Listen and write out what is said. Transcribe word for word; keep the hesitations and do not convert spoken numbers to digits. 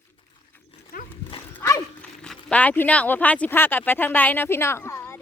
ไปพี่น้องว่าพาสิพากันไปทางใดนะพี่น้อง